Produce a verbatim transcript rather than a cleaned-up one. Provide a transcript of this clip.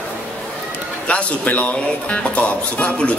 ล่าสุดไปร้องประกอบสุภาพบุรุษ